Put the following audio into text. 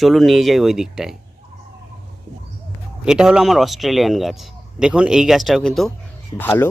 চলুন নিয়ে যাই ওই দিকটায়। এটা হলো আমার অস্ট্রেলিয়ান গাছ। দেখুন এই গাছটাও কিন্তু ভালো।